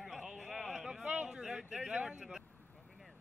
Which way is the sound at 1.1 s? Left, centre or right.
Centre.